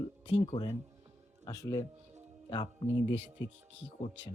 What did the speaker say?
Think করেন আসলে আপনি দেশে থেকে কি করছেন।